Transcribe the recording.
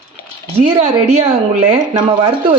Jeera ready ஆகுங்குள்ளே நம்ம வறுத்து.